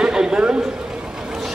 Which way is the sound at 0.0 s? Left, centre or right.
Centre.